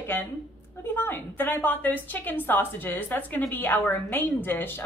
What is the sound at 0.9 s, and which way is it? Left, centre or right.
A woman's voice, left.